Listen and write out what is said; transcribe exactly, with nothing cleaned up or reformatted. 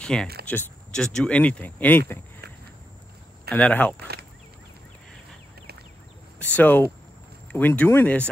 Can. Just, just do anything, anything. And that'll help. So when doing this,